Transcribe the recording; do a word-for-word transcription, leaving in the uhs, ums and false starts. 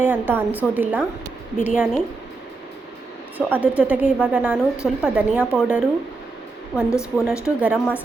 ಅಂತ ಅನಿಸೋದಿಲ್ಲ ಬಿರಿಯಾನಿ. ಸೊ ಅದ್ರ ಜೊತೆಗೆ ಇವಾಗ ನಾನು ಸ್ವಲ್ಪ ಧನಿಯಾ ಪೌಡರು, ಒಂದು ಸ್ಪೂನಷ್ಟು ಗರಂ ಮಸಾಲ.